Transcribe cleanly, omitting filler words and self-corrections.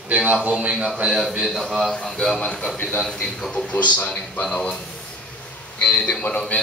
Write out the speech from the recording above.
Pengaku mu ing akayabe da ka anggaman kapilan king kapupusan ning panaun. Ngeni iting monumento.